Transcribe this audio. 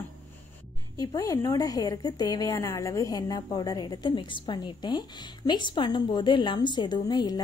இப்போ என்னோட ஹேருக்கு தேவையான அளவு ஹென்னா பவுடர் எடுத்து மிக்ஸ் பண்ணிட்டேன். மிக்ஸ் பண்ணும்போது லம்ஸ் எதுவுமே இல்லை.